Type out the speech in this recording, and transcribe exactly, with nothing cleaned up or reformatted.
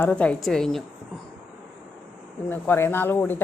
തയ്ച്ചു കഴിഞ്ഞു. ഇന്ന് കുറേ നാൾ കൂടിയിട്ട്.